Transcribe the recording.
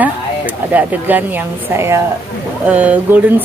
Ada adegan yang saya golden.